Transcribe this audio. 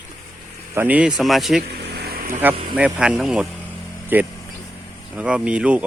ตอนนี้สมาชิก นะครับ แม่พันธุ์ทั้งหมด 7 แล้วก็มีลูก